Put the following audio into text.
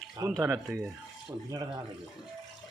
কোন থানার থেকে? ওই দিনহাটা থানা থেকে।